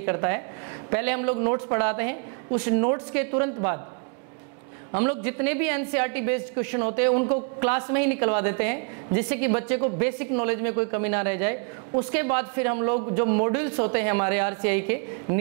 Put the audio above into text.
करता है। पहले हम लोग नोट्स पढ़ाते हैं, उस नोट्स के तुरंत बाद हम लोग जितने भी NCERT based question होते हैं उनको क्लास में ही निकलवा देते हैं, जिससे कि बच्चे को बेसिक नॉलेज में कोई कमी ना रह जाए। उसके बाद फिर हम लोग जो मॉड्यूल्स होते हैं हमारे आरसीआई के।